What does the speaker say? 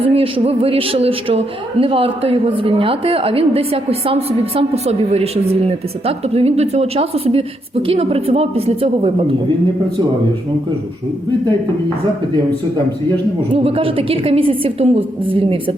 Розумію, що ви вирішили, що не варто його звільняти, а він десь якось сам по собі вирішив звільнитися, так? Тобто він до цього часу собі спокійно працював після цього випадку. Ні, він не працював, я ж вам кажу, що ви дайте мені запит, я вам все дам, я ж не можу. Ну, ви кажете, кілька місяців тому звільнився.